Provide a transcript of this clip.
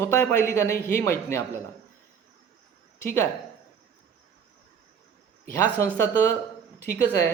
स्वतः पाहिली का नाही हेही माहीत नाही आपल्याला. ठीक आहे, ह्या संस्था तर ठीकच आहे.